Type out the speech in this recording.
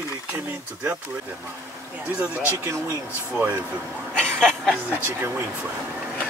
Came into their place. Them out. Yeah. These are the chicken wings for everyone. This is the chicken wing for everyone.